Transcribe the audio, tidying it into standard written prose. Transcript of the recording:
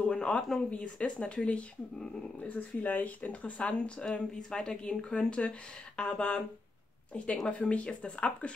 In Ordnung, wie es ist. Natürlich ist es vielleicht interessant, wie es weitergehen könnte, aber ich denke mal, für mich ist das abgeschlossen.